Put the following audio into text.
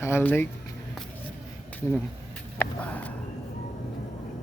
Taal Lake. You know.